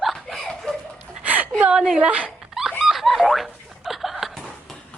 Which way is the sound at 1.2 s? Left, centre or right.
Right.